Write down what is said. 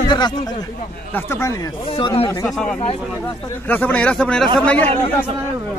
रास्ता बनाइए, रास्ता बनाइए, रास्ता बनाइए, रास्ता बनाइए।